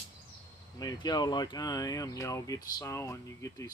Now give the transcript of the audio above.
I mean, if y'all like I am, y'all get to sawing, you get these